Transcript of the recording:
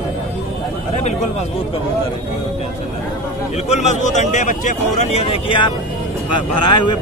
अरे बिल्कुल मजबूत कबूतर है, कोई टेंशन नहीं, बिल्कुल मजबूत। अंडे बच्चे फौरन, ये देखिए आप भराए हुए।